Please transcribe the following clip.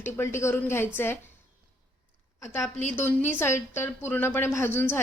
पलटी करून घ्यायचं आहे. आता आपली दोन्ही साईड तर पूर्णपणे भाजून झाली.